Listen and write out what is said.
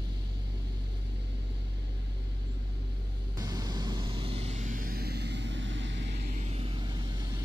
(no speech)